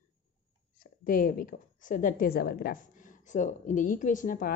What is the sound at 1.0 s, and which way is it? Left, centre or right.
A woman's voice, left.